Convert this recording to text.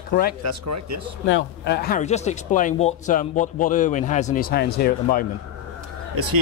Correct? That's correct, yes. Now, Harry, just explain what Erwin has in his hands here at the moment. Yes, he